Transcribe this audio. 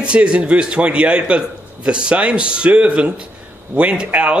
It says in verse 28, but the same servant went out.